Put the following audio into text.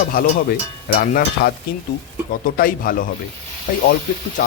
ভালো হবে, রান্নার স্বাদ কিন্তু ততটাই ভালো হবে। তাই অল্প একটু চা।